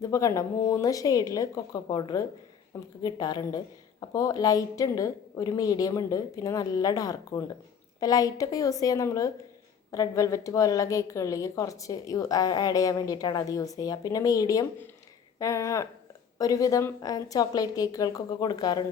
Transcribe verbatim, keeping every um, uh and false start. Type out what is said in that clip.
ഇതിപ്പോൾ കണ്ടോ, മൂന്ന് ഷെയ്ഡിൽ കൊക്കോ പൗഡർ നമുക്ക് കിട്ടാറുണ്ട്. അപ്പോൾ ലൈറ്റ് ഉണ്ട്, ഒരു മീഡിയം ഉണ്ട്, പിന്നെ നല്ല ഡാർക്കും ഉണ്ട്. അപ്പോൾ ലൈറ്റൊക്കെ യൂസ് ചെയ്യാൻ നമ്മൾ റെഡ് വെൽവെറ്റ് പോലുള്ള കേക്കുകളിലേക്ക് കുറച്ച് ആഡ് ചെയ്യാൻ വേണ്ടിയിട്ടാണ് അത് യൂസ് ചെയ്യുക. പിന്നെ മീഡിയം ഒരുവിധം ചോക്ലേറ്റ് കേക്കുകൾക്കൊക്കെ കൊടുക്കാറുണ്ട്.